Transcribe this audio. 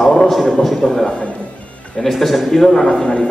Ahorros y depósitos de la gente. En este sentido, la nacionalización.